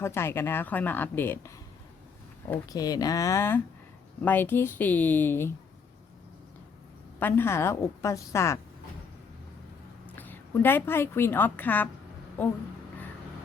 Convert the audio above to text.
เข้าใจกันนะคะ ค่อยมาอัปเดต โอเคนะ ใบที่สี่ ปัญหาและอุปสรรค คุณได้ไพ่ Queen of Cup โอ้